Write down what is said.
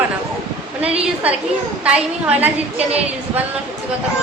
বানাবো, মানে রিলস আর কি। টাইমই হয় না জিতকে নিয়ে রিলস বানানো, সত্যি কথা।